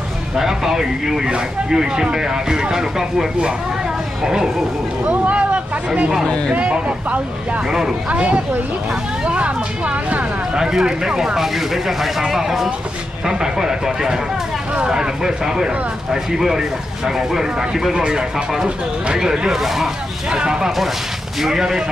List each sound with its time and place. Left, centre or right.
0.4 s speech: centre
5.0 s speech: right
6.2 s speech: centre
6.5 s speech: right
10.5 s speech: centre
19.1 s speech: centre
20.2 s speech: centre